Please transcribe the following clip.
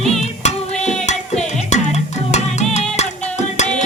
பூவெடுத்து கருத்துடனே கொண்டு வந்து.